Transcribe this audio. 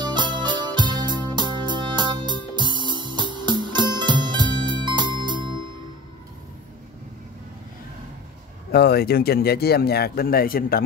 Rồi, chương trình giải trí âm nhạc đến đây xin tạm.